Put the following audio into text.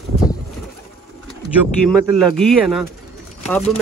जो कीमत लगी है ना, अब।